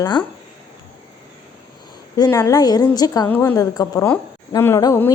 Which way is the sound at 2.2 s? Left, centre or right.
Centre.